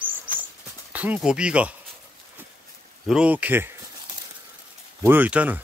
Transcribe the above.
풀고비가 이렇게 모여 있다는.